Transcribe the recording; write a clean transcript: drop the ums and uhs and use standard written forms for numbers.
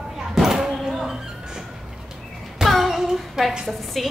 Right, because that's a C.